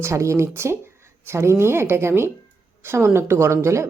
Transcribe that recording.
ছাড়িয়ে নিচ্ছি। ছাড়িয়ে নিয়ে এটাকে আমি সামান্য একটু গরম জলে।